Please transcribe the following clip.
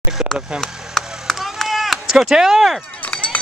Out of him. Let's go, Taylor!